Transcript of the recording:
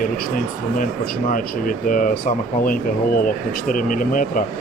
Ручний інструмент, починаючи від самих маленьких головок на 4 мм.